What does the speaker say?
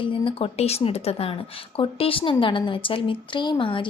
നിന്ന് കൊട്ടേഷൻ എടുത്തതാണ്. കൊട്ടേഷൻ എന്താണെന്ന് വെച്ചാൽ മിത്രയും.